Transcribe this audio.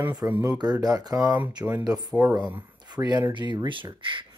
From Mooker.com, join the forum. Free energy research.